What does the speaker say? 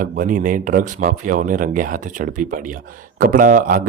બનીને ડ્રગ્સ માફિયાઓને રંગે હાથ ઝડપી પાડ્યા. કપડા આગ.